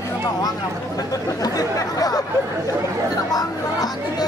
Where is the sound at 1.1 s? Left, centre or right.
Left.